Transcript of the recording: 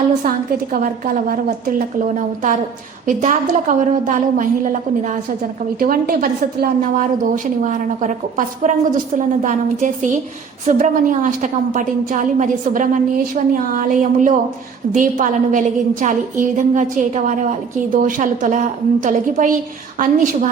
సాంకేతిక వర్గాల వారు ఒత్తిళ్లకు లోనవుతారు. విద్యార్థులకు అవరోధాలు, మహిళలకు నిరాశాజనకం. ఇటువంటి పరిస్థితుల్లో ఉన్నవారు దోష నివారణ కొరకు పసుపు రంగు దుస్తులను దానం చేసి సుబ్రహ్మణ్య అష్టకం పఠించాలి. మరియు సుబ్రహ్మణ్యేశ్వరుని ఆలయములో దీపాలను వెలిగించాలి. ఈ విధంగా చేయటం వారి వారికి దోషాలు తొలగిపోయి అన్ని శుభ.